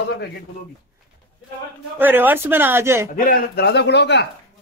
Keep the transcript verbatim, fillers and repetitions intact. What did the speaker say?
Gate खुलोगी। ओए reverse में ना आ जाए। दरवाजा खुलोगा।